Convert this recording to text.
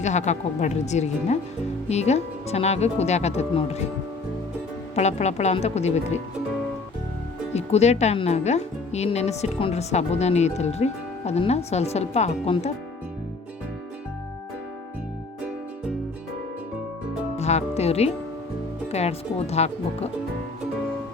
ಈಗ ಹಾಕಕ್ಕೆ ಹೋಗ್ಬೇಡ್ರಿ ಜೀರಿಗೆನ. ಈಗ ಚೆನ್ನಾಗಿ ಕುದಿಯಾಕತ್ತೈತೆ ನೋಡ್ರಿ, ಪಳ ಪಳ ಪಳ ಅಂತ ಕುದಿಬೇಕ್ರಿ. ಈ ಕುದಿಯೋ ಟೈಮ್ನಾಗ ಏನು ನೆನೆಸಿಟ್ಕೊಂಡ್ರೆ ಸಾಬುದಾನಿ ಐತಲ್ರಿ, ಅದನ್ನು ಸ್ವಲ್ಪ ಸ್ವಲ್ಪ ಹಾಕ್ಕೊತ ಹಾಕ್ತೇವ್ರಿ. ಪ್ಯಾಡ್ಸ್ಕೋತ ಹಾಕ್ಬೇಕು.